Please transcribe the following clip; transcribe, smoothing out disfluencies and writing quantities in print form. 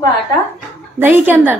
का आटा दही के अंदर।